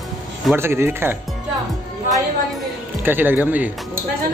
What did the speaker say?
वर्षा कितनी दिखा है? क्या? हाँ, ये वाली मेरी। कैसी लग रही है अम्मी जी?